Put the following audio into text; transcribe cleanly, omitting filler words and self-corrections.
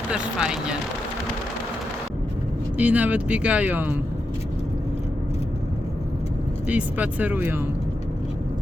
Też fajnie. I nawet biegają. I spacerują.